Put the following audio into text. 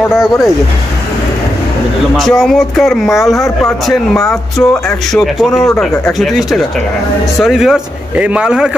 টাকা করে। এই যে চমৎকার মালহার পাচ্ছেন মাত্র 115 টাকা, 130 টাকা। সরি ভিউয়ার্স, এই মালহার।